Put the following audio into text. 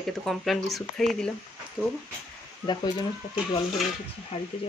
তো কমপ্লান বিস্কুট খাইয়ে দিলাম। তো দেখো ওই জন্য কত জল ভরে রেখেছি হাঁড়িতে।